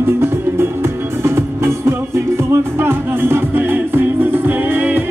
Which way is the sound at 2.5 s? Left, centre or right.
Right.